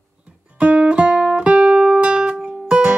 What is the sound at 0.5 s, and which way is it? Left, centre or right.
Music, right.